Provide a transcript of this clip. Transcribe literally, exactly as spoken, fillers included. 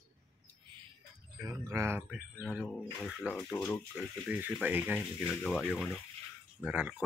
Ayan, grabe. Wala nang halos lang ang tulog. Kasi busy, maingay. May ginagawa yung ano, Meralco.